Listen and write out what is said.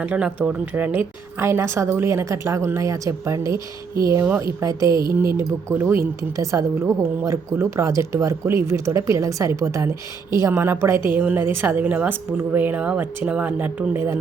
దాంట్లో నాకు తోడుంటాడండి. ఆయన చదువులు వెనకట్లాగా ఉన్నాయా చెప్పండి? ఏమో ఇప్పుడైతే ఇన్ని ఇన్ని బుక్కులు, ఇంతింత చదువులు, హోంవర్కులు, ప్రాజెక్ట్ వర్కులు వీటితోటే పిల్లలకు సరిపోతుంది. ఇక మనప్పుడైతే ఏమున్నది, చదివినవా, స్కూల్కి పోయినవా, వచ్చినవా అన్నట్టు ఉండేది.